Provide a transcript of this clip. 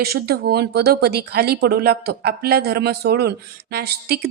बेशुद्ध होऊन पदोपदी खाली पडू लागतो. आपला धर्म सोडून नास्तिक.